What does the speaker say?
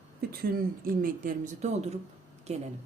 Bütün ilmeklerimizi doldurup gelelim.